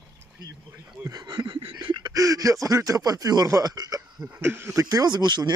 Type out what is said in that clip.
Я смотрю, тебя поперло. Так ты его заглушил, нет?